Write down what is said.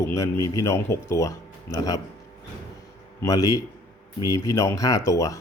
ถุงเงินมีพี่น้อง 6 ตัวนะครับ มะลิ มีพี่น้อง 5 ตัว